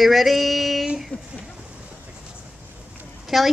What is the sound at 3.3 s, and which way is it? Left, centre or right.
Speech, centre.